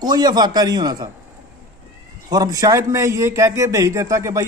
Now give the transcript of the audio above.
कोई अफाका नहीं होना था। और अब शायद मैं ये कह के भेज देता कि भाई।